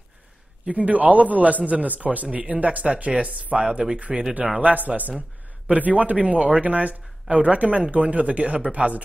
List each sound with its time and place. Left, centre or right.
0.7 s speech: right
4.6 s speech: right